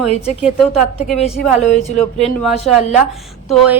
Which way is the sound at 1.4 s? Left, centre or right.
Left.